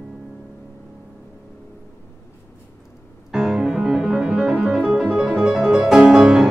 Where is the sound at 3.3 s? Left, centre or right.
Centre.